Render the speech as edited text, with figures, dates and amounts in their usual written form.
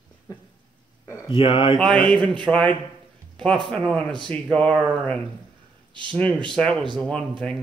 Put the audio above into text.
Yeah, I even tried puffing on a cigar and snus. That was the one thing.